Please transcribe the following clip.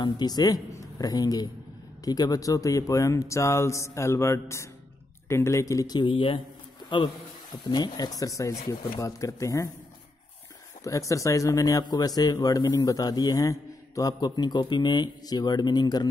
शांति से रहेंगे। ठीक है बच्चों, तो ये पोएम चार्ल्स एल्बर्ट टिंडले की लिखी हुई है। तो अब अपने एक्सरसाइज के ऊपर बात करते हैं। तो एक्सरसाइज में मैंने आपको वैसे वर्ड मीनिंग बता दिए हैं, तो आपको अपनी कॉपी में ये वर्ड मीनिंग करने।